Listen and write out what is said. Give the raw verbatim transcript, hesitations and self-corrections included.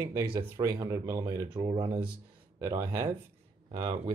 I think these are three hundred millimeter drawer runners that I have uh, with.